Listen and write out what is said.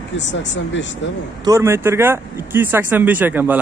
285 da bu. 4 metrga 285 ekan baland.